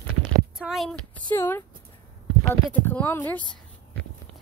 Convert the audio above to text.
Time soon. I'll get the kilometers.